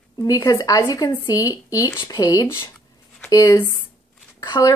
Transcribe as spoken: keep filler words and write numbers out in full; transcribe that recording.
Because as you can see, each page is color.